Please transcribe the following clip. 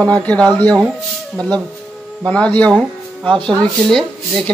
बना के डाल दिया हूँ, मतलब बना दिया हूँ आप सभी के लिए। देख।